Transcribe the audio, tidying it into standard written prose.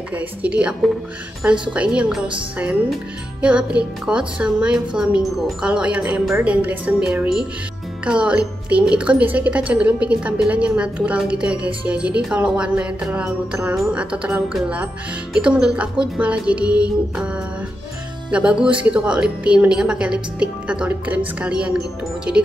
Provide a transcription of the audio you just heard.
Guys. Jadi aku paling suka ini yang rose scent, yang apricot, sama yang flamingo. Kalau yang amber dan glazenberry. Kalau lip tint itu kan biasanya kita cenderung bikin tampilan yang natural gitu ya guys ya. Jadi kalau warna yang terlalu terang atau terlalu gelap itu menurut aku malah jadi nggak bagus gitu kalau lip tint, mendingan pakai lipstick atau lip cream sekalian gitu. Jadi